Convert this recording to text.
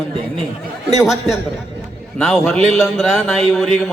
ನೀ. ನೀವು ಹತ್ತೆ ಅಂದ್ರ. ನಾವು ಹೊರ್ಲಿಲ್ಲ ಅಂದ್ರ ನಾ ಈ ಊರಿಗೆ.